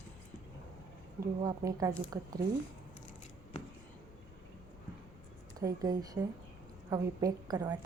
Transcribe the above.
જો, આપણી કાજુ કતરી થઈ ગઈ છે. હવે પેક કરવા.